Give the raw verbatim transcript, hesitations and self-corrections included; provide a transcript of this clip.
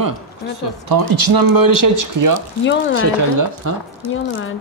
Mi? Evet, evet. Tamam, içinden böyle şey çıkıyor. Niye onu verdin? Şekerler. Ha? Niye onu verdin?